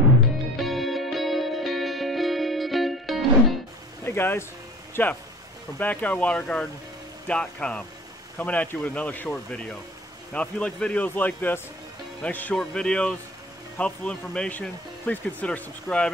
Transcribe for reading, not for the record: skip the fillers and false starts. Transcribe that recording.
Hey guys, Jeff from backyardwatergarden.com coming at you with another short video. Now if you like videos like this, nice short videos, helpful information, please consider subscribing.